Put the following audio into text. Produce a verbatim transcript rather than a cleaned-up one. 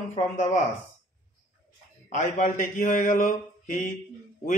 From the bus. I পাল্টে কি হয়ে গেল? হি।